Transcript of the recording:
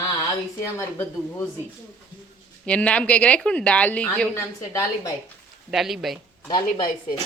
હા, આવી છે અમારી બધું હોજી. એનું નામ કંઈક રાખ્યું ને, ડાલી કેવું? આનું નામ છે ડાલીબાઈ. ડાલીબાઈ. ડાલીબાઈ છે.